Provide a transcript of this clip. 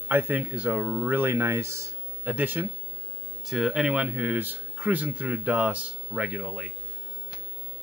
I think is a really nice addition to anyone who's cruising through DOS regularly.